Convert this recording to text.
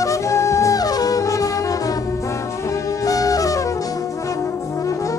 (no speech)